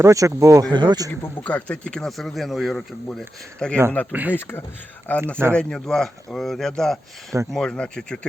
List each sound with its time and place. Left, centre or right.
0.0 s speech: right
1.4 s speech: left; by 2.8 s centre
3.6 s speech: centre
4.1 s speech: right
4.4 s speech: left
5.1 s speech: left
5.5 s speech: centre